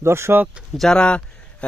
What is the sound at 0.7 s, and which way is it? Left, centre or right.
Speech, centre.